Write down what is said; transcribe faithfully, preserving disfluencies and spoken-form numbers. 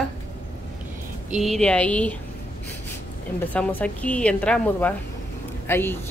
Y de ahí empezamos aquí, entramos, va. Ahí.